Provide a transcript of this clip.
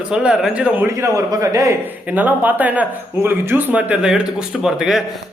சொல்ல ரஞ்சிதம் முழிக்கிறான் ஒரு பக்கம். டேய் என்னெல்லாம் பார்த்தா என்ன உங்களுக்கு ஜூஸ் மாதிரி தெரியுதா எடுத்து குடிச்சிட்டு போறதுக்கு?